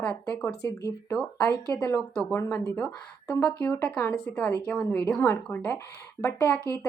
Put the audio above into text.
ಅತ್ತೆ ಕೊಡ್ಸಿದ ಗಿಫ್ಟು ಐಕ್ಯದಲ್ಲಿ ಹೋಗಿ ತೊಗೊಂಡು ಬಂದಿದ್ದು. ತುಂಬ ಕ್ಯೂಟಾಗಿ ಕಾಣಿಸ್ತಿತ್ತು, ಅದಕ್ಕೆ ಒಂದು ವೀಡಿಯೋ ಮಾಡಿಕೊಂಡೆ. ಬಟ್ಟೆ ಯಾಕೆ ಈ ಥರ.